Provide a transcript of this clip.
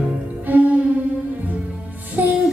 Think.